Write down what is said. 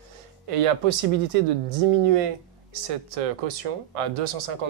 Et il y a possibilité de diminuer cette caution à 250.